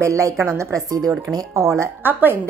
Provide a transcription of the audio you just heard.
Bell icon ഒന്ന് press ചെയ്ത് കൊടുക്കണേ ഓള്. അപ്പോൾ എന്റെ